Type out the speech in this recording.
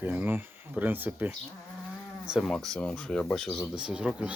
Ну, в принципі, це максимум, що я бачив за 10 років.